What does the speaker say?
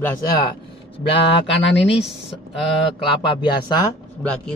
Sebelah kanan ini kelapa biasa, sebelah kiri.